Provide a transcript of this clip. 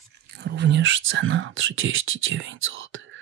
Również cena 39 zł.